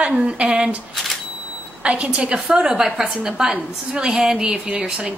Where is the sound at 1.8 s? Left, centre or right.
Right.